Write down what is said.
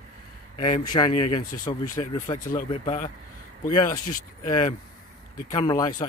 Shining against this, obviously it reflects a little bit better. But yeah, that's just the camera lights that